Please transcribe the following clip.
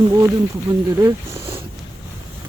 모든 부분들을.